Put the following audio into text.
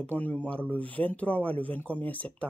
Bonne mémoire, le 23 ou le 20 combien septembre.